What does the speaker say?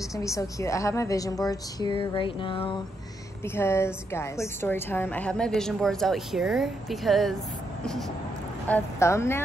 It's gonna be so cute. I have my vision boards here right now because, guys, quick story time. I have my vision boards out here because a thumbnail.